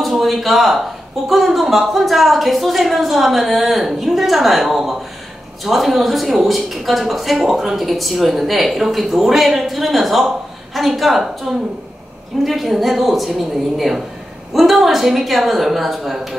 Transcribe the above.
좋으니까 복근 운동 막 혼자 개수 세면서 하면은 힘들잖아요. 막 저 같은 경우는 솔직히 50개까지 막 세고 막 그러면 되게 지루했는데 이렇게 노래를 틀으면서 하니까 좀 힘들기는 해도 재미는 있네요. 운동을 재밌게 하면 얼마나 좋아요.